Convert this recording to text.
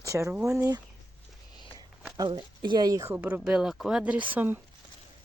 Червоні, але я їх обробила квадрісом.